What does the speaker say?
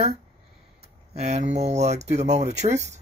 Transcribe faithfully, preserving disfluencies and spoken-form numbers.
And we'll uh, do the moment of truth.